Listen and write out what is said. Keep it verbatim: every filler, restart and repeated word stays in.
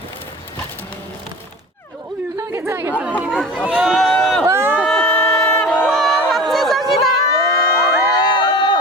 괜찮아, 괜찮아. 와, 박재성이다.